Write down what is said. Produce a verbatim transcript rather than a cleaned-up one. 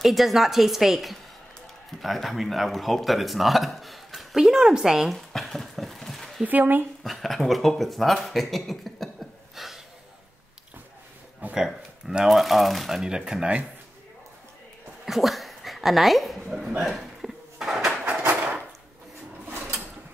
It does not taste fake. I, I mean, I would hope that it's not. But you know what I'm saying. You feel me? I would hope it's not fake. Okay, now um, I need a knife. A knife? A knife.